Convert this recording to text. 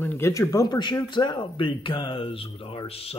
Get your Bumbershoot out because our